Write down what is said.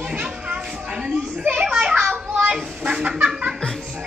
Same, I have one.